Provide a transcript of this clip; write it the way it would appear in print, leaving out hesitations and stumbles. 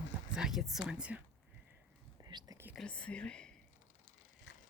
Захід сонця. Теж такий красивий.